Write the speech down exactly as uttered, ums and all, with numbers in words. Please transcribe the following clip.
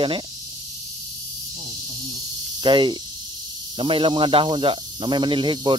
Ani. Oh, Kay namay ilang mga dahon sa namay manilhig pod.